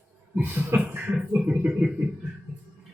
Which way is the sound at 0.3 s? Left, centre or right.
Right.